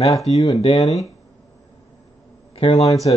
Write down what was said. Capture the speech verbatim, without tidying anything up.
Matthew and Danny. Caroline says,